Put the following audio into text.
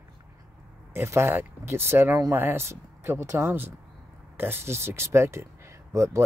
If I get sat on my ass a couple times, that's just expected. But